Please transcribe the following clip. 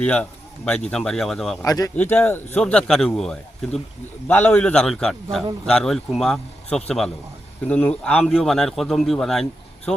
By দিতাম বাড়ি আওয়া যাওয়া। আচ্ছা। এটা সব জাত কাঠে হয়, কিন্তু ভালো হইলো জারইল কাঠটা, জারইল কুমা সবচেয়ে ভালো। কিন্তু আম দিয়েও বানায়, কদম দিয়েও বানায়, সব।